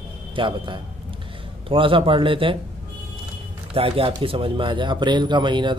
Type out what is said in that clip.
क्या बताया, थोड़ा सा पढ़ लेते हैं ताकि आपकी समझ में आ जाए। अप्रैल का महीना।